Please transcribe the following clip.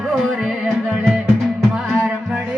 ગોરે દળે માર.